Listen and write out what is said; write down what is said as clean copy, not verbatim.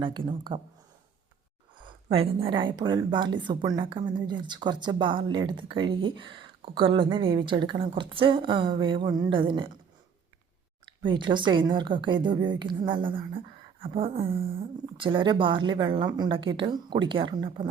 ഉണ്ടാക്കി നോക്കാം. വൈകുന്നേരം ആയപ്പോൾ ബാർലി സൂപ്പ് ഉണ്ടാക്കാമെന്ന് വിചാരിച്ച് കുറച്ച് ബാർലി എടുത്ത് കഴുകി കുക്കറിലൊന്ന് വേവിച്ചെടുക്കണം. കുറച്ച് വേവുണ്ട് അതിന്. വെയിറ്റ് ലോസ് ചെയ്യുന്നവർക്കൊക്കെ ഇത് ഉപയോഗിക്കുന്നത് നല്ലതാണ്. അപ്പോൾ ചിലർ ബാർലി വെള്ളം ഉണ്ടാക്കിയിട്ട് കുടിക്കാറുണ്ട്. അപ്പോൾ.